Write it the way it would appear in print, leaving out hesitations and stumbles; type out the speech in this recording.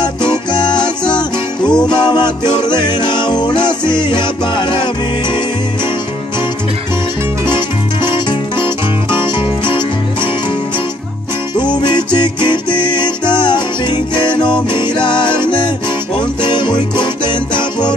A tu casa, tu mamá te ordena una silla para mí. Tú mi chiquitita, finge no mirarme, ponte muy contenta.